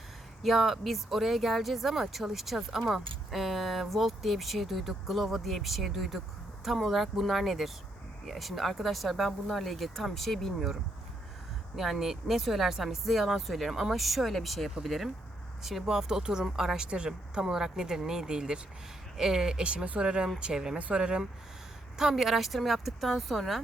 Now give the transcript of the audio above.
Ya biz oraya geleceğiz ama çalışacağız ama Wolt diye bir şey duyduk, Glovo diye bir şey duyduk. Tam olarak bunlar nedir? Ya şimdi arkadaşlar, ben bunlarla ilgili tam bir şey bilmiyorum. Yani ne söylersem de size yalan söylerim ama şöyle bir şey yapabilirim. Şimdi bu hafta otururum, araştırırım. Tam olarak nedir, ne değildir. Eşime sorarım, çevreme sorarım. Tam bir araştırma yaptıktan sonra.